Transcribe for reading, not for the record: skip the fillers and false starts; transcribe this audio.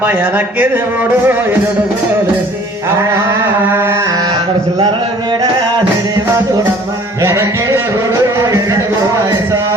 వెనక్కి దేవుడు ఎదుడు గోలేసి అక్కడ చిల్లర వేడ శ్రీనివాసుడమ్మ. వెనక్కి దేవుడు ఎదుడు.